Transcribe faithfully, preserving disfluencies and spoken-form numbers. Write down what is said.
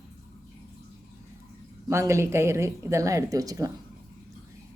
மாங்கல்ய கயிறு இதெல்லாம் எடுத்து வச்சுக்கலாம்.